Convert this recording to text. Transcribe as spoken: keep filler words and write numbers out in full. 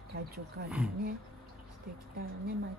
体調管理ね、していきたいよね、毎。